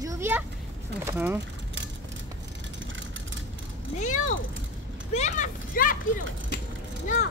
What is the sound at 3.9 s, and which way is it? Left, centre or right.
Vehicle, left.